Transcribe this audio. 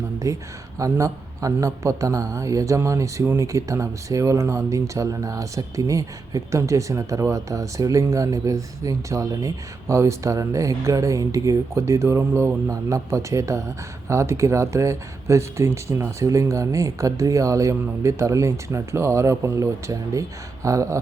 అన్నప్ప తన యజమాని శివునికి తన సేవలను అందించాలనే ఆసక్తిని వ్యక్తం చేసిన తర్వాత శివలింగాన్ని ప్రతిష్ఠించాలని భావిస్తారండి. హెగ్గాడే ఇంటికి కొద్ది దూరంలో ఉన్న అన్నప్ప చేత రాతికి రాత్రే ప్రతిష్ఠించిన శివలింగాన్ని కద్రి ఆలయం నుండి తరలించినట్లు ఆరోపణలు వచ్చాయండి.